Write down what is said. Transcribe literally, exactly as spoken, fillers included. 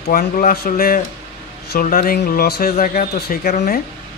পয়েন্টগুলো আসলে soldering loss হয়ে যায়, তো সেই কারণে।